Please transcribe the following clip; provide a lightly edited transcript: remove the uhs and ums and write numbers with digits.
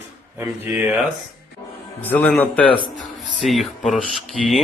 MDS. Взяли на тест всі їх порошки.